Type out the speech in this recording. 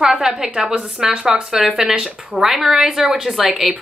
Product that I picked up was the Smashbox Photo Finish Primerizer, which is like a